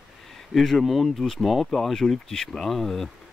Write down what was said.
Et je monte doucement par un joli petit chemin.